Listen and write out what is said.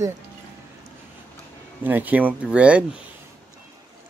Then I came up the red.